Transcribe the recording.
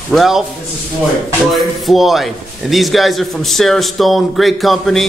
Ralph. This is Floyd. Floyd. And these guys are from Cerastone, great company.